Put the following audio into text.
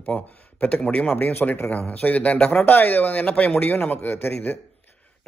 பெற்றுக்க முடியும் அப்படின்னு சொல்லிட்டு இருக்காங்க. ஸோ இது டெஃபினட்டாக இது வந்து என்ன பையன் முடியும்னு நமக்கு தெரியுது.